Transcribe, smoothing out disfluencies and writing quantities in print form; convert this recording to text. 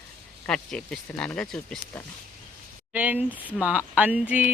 Cut చేపిస్తున్నానుగా, చూపిస్తాను. Friends, మా అంజీ.